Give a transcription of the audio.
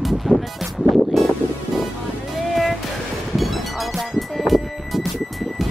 Almost like a little lamp. Water there, and all back there.